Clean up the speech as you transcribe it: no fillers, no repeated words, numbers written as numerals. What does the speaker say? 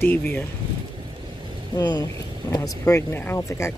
Stevia. I was pregnant. I don't think I